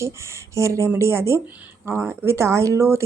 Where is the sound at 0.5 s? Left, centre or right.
Centre.